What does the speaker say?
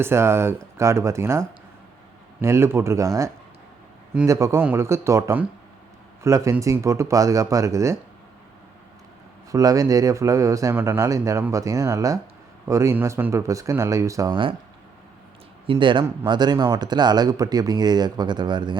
காடு பார்த்திங்கன்னா நெல் போட்டிருக்காங்க. இந்த பக்கம் உங்களுக்கு தோட்டம் ஃபுல்லாக ஃபென்சிங் போட்டு பாதுகாப்பாக இருக்குது. ஃபுல்லாகவே இந்த ஏரியா ஃபுல்லாகவே விவசாயம் பண்ணுறனால இந்த இடம் பார்த்திங்கன்னா நல்லா ஒரு இன்வெஸ்ட்மெண்ட் பர்பஸ்க்கு நல்லா யூஸ் ஆகுங்க. இந்த இடம் மதுரை மாவட்டத்தில் அழகுப்பட்டி அப்படிங்கிற ஏரியாவுக்கு பக்கத்தில் வருதுங்க.